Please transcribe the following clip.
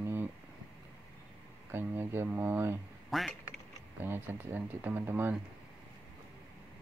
Ini ikannya gemoy, ikannya cantik-cantik teman-teman.